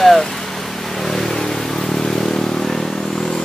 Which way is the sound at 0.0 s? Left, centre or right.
Centre.